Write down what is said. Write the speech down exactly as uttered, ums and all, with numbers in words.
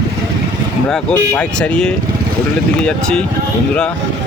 আমরা এখন বাইক সারিয়ে হোটেলের দিকে যাচ্ছি বন্ধুরা।